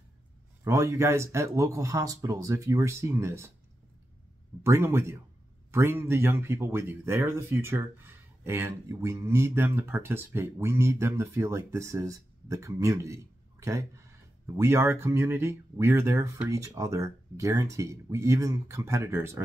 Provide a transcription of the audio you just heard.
For all you guys at local hospitals, if you are seeing this, bring them with you. Bring the young people with you. They are the future, and we need them to participate. We need them to feel like this is the community, okay? We are a community. We are there for each other, guaranteed. We even competitors are.